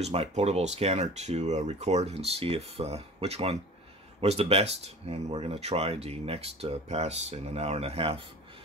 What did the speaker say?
Use my portable scanner to record and see if which one was the best, and we're going to try the next pass in an hour and a half.